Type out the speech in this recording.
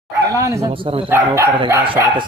नमस्कार मित्रांनो, परत एकदा स्वागत आहे.